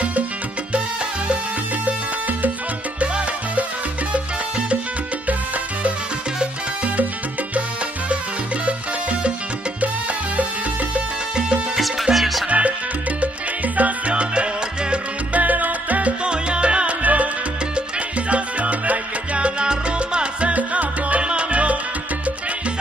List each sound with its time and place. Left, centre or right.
1.9 s music: right
4.1 s music: right
6.4 s salsa music: right
11.3 s music: right
11.8 s music: centre
12.4 s music: right
13.7 s salsa music: right
15.3 s salsa music: right
16.3 s music: right
17.0 s music: right
18.3 s salsa music: right
21.2 s salsa music: right